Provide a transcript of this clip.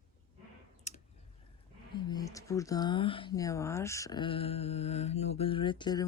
Evet, burada ne var? Nobel Red'lerim.